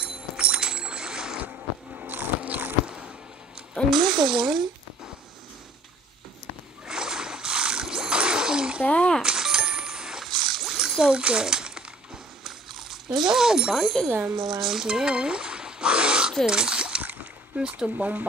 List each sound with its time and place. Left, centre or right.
0.0 s bicycle bell: right
1.4 s biting: right
3.9 s a sound: centre
6.9 s splash: centre
8.8 s coin: left
9.2 s a sound: centre
10.2 s a sound: centre
11.1 s speech: right
12.4 s a sound: centre
14.0 s speech: centre
14.3 s speech: centre
17.0 s splash: right
17.6 s speech: right